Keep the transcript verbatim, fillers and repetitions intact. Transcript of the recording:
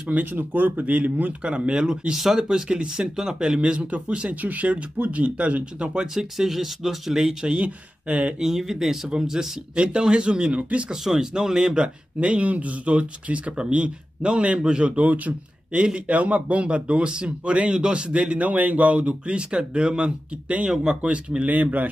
Principalmente no corpo dele, muito caramelo. E só depois que ele sentou na pele mesmo que eu fui sentir o cheiro de pudim, tá, gente? Então pode ser que seja esse doce de leite aí é, em evidência, vamos dizer assim. Então, resumindo, o Kriska Sonhos não lembra nenhum dos outros Kriska para mim, não lembra o Geodolce. Ele é uma bomba doce, porém o doce dele não é igual ao do Kriska Drama, que tem alguma coisa que me lembra.